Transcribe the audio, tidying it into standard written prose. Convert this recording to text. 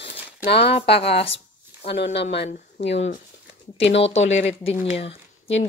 Napaka, ano naman, yung tinotolerate din niya. Yun.